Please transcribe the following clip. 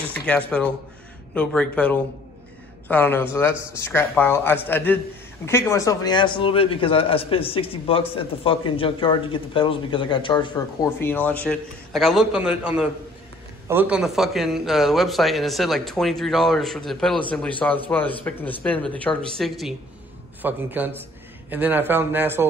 Just a gas pedal, no brake pedal. So I don't know. So that's a scrap pile. I'm kicking myself in the ass a little bit because I spent 60 bucks at the fucking junkyard to get the pedals because I got charged for a core fee and all that shit. Like I looked on the fucking website and it said like $23 for the pedal assembly. So that's what I was expecting to spend, but they charged me 60. Fucking cunts. And then I found an asshole.